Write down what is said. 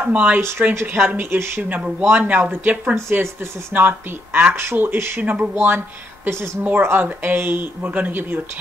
My Strange Academy issue number 1. Now the difference is this is not the actual issue number 1. This is more of a, we're going to give you a